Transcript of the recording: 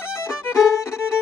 (no speech)